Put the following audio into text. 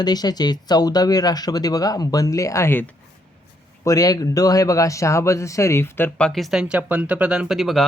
देशाचे 14वे राष्ट्रपती बघा बनले आहेत. पर्याय ड आहे बघा शाहबाज शरीफ. तर पाकिस्तानच्या पंतप्रधानपदी बघा.